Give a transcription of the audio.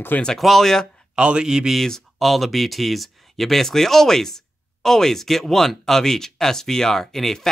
Including Psyqualia, all the EBs, all the BTs. You basically always, always get one of each SVR in a